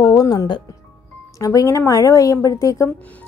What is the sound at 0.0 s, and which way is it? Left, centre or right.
Music, left.